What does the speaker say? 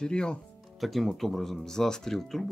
Материал. Таким вот образом заострил трубу.